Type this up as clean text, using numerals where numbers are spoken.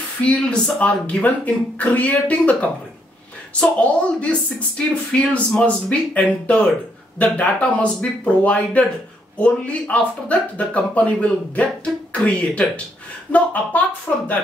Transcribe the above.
Fields are given in creating the company. So all these 16 fields must be entered. The data must be provided. Only after that the company will get created. Now apart from that,